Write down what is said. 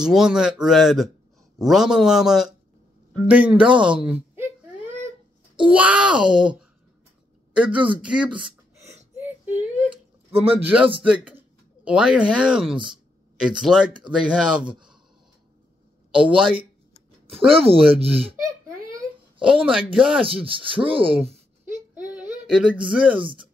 One that read, RamaLama Ding Dong. Wow! It just keeps the majestic white hands. It's like they have a white privilege. Oh my gosh, it's true. It exists.